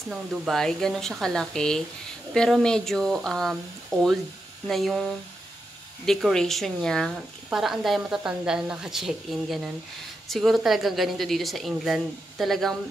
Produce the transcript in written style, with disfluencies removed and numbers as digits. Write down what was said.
Ng Dubai. Ganun siya kalaki. Pero medyo old na yung decoration niya. Parang ang dami matatanda na naka-check-in, ganun. Siguro talaga ganito dito sa England. Talagang